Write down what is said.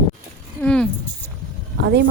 ம். அதே.